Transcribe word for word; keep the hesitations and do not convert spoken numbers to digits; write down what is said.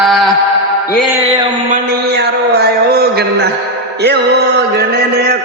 એ મણિયારો આયો ઘરના એ ઓ ગણે ને.